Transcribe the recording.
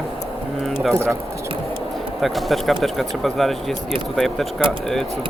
Dobra. Tak, apteczka, apteczka, trzeba znaleźć, jest tutaj apteczka. Co